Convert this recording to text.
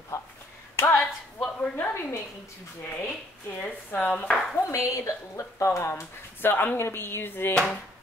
But what we're gonna be making today is some homemade lip balm. So I'm gonna be using